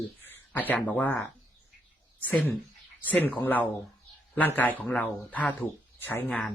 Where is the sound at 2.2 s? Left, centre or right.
Left.